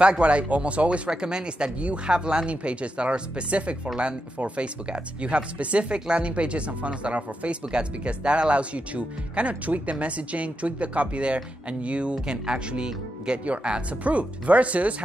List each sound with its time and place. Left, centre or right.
0.2 s speech: right
1.1 s speech: right
14.0 s speech: right